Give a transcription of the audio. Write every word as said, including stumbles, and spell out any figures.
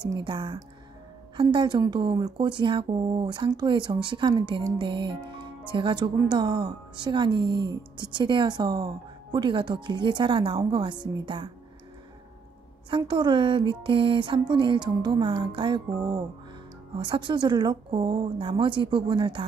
습니다. 한 달 정도 물꽂이하고 상토에 정식하면 되는데 제가 조금 더 시간이 지체되어서 뿌리가 더 길게 자라나온 것 같습니다. 상토를 밑에 삼분의 일 정도만 깔고 어, 삽수들을 넣고 나머지 부분을 다